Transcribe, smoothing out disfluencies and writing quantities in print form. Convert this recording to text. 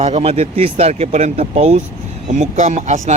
भागामध्ये 30 तारखेपर्यंत पाऊस मुक्काम असणार.